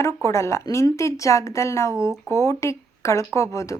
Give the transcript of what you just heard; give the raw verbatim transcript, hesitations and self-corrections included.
ಕೊಡಲ್ಲ. ನಿಂತಿದ್ದ ಜಾಗದಲ್ಲಿ ನಾವು ಕೋಟಿ ಕಳ್ಕೊಬೋದು.